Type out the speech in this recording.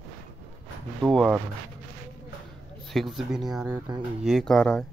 दो आ रहा है, 6 भी नहीं आ रहे थे, ये एक आ रहा है।